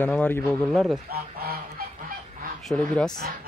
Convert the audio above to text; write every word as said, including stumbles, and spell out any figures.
Canavar gibi olurlar da. Şöyle biraz.